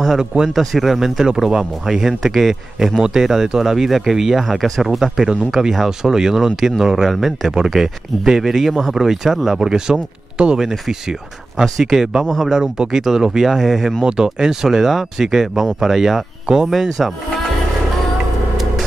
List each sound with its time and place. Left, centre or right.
0.2 s speech: centre
0.5 s speech: centre
12.5 s speech: centre
14.0 s speech: centre